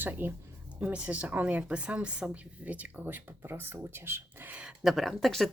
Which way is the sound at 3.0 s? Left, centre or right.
Right.